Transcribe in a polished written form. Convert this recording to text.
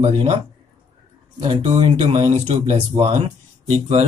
பார்த்தீங்கன்னா 2 into -2 plus 1 equal.